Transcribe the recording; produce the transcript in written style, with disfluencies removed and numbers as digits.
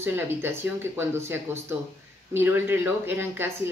En la habitación que cuando se acostó. Miró el reloj, eran casi